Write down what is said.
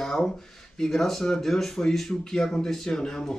E graças a Deus foi isso que aconteceu, né, amor?